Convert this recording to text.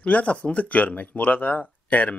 Rüyada fındık görmek murada ermek.